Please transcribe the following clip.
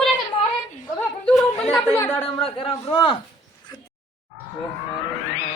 મારે હવે બંદૂરો. અલ્યા, ત્રણ દાડા હમણાં કરા બ્રો. ઓહ મારો.